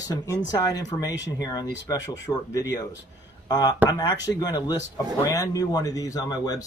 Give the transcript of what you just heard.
Some inside information here on these special short videos. I'm actually going to list a brand new one of these on my website.